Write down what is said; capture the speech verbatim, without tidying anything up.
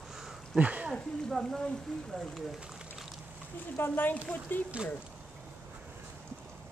Yeah, she's about nine feet right here. She's about nine foot deep here.